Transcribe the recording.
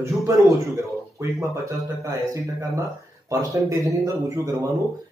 હજુ પણ ઓછું કરવાનું, કોઈકમાં 50%, 80%ના પર્સન્ટેજની અંદર ઓછું કરવાનું.